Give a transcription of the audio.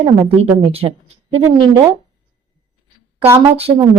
நம்ம தீபம் ஏற்றுறோம். இது நீங்க காமாட்சி அம்மன்.